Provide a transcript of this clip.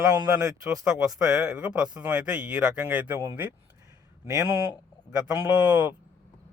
ఎలా ఉందనేది చూస్తాకు వస్తే ఇదిగో ప్రస్తుతం అయితే ఈ రకంగా అయితే ఉంది. నేను గతంలో.